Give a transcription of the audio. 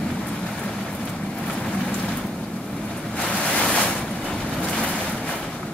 (no speech)